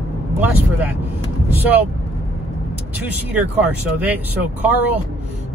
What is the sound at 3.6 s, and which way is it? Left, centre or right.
Speech, centre.